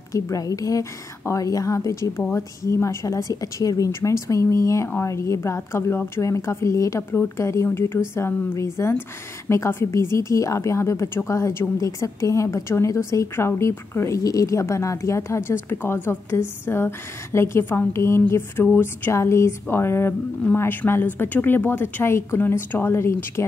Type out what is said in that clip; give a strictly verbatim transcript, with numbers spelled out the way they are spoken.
की ब्राइड है और यहाँ पे जी बहुत ही माशाल्लाह से अच्छे अरेंजमेंट्स हुई हुई हैं। और ये बारात का व्लॉग जो है मैं काफ़ी लेट अपलोड कर रही हूँ due to some reasons, मैं काफ़ी बिज़ी थी। आप यहाँ पे बच्चों का हजूम देख सकते हैं, बच्चों ने तो सही क्राउडी ये एरिया बना दिया था just because of this like ये फाउंटेन, ये फ्रूट्स, चालीस और मार्शमेलोज। बच्चों के लिए बहुत अच्छा एक उन्होंने स्टॉल अरेंज किया।